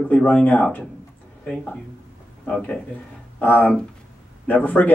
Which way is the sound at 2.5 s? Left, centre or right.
Centre.